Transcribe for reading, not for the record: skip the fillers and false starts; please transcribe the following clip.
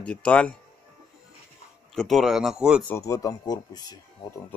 Деталь, которая находится вот в этом корпусе. Вот он.